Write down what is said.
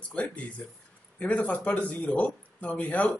Square dz. Anyway, the first part is 0. Now we have